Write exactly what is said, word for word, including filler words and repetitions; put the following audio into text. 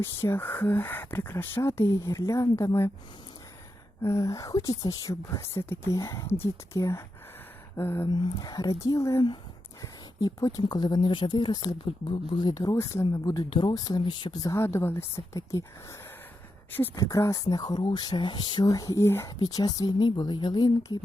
Площах, е, прикрашати їх гірляндами. Е, Хочеться, щоб все-таки дітки ем, раділи. І потім, коли вони вже виросли, бу- бу- були дорослими, будуть дорослими, щоб згадували все-таки щось прекрасне, хороше, що і під час війни були ялинки.